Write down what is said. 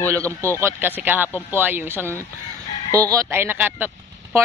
Hulog ang pukot kasi kahapon po ay yung isang pukot ay naka.